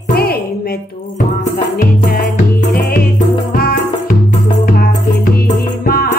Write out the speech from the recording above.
हे मैं तो मांगने चली रे सुहाग, सुहागली।